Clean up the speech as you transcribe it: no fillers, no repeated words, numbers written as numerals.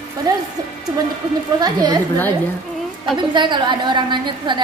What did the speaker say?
Padahal cuma nyeplos-nyeplos aja ya. Nyeplos aja. Tapi misalnya kalau ada orang nanya terus ada